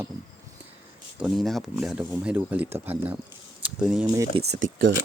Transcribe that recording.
ผม ตัวนี้นะครับผมเดี๋ยวผมให้ดูผลิตภัณฑ์นะครับ ตัวนี้ยังไม่ได้ติดสติกเกอร์